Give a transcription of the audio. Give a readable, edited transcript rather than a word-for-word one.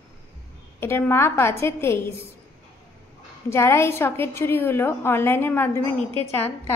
এটার মাপ আছে 23। যারা এই সকেট চুড়িগুলো অনলাইনের মাধ্যমে নিতে চান।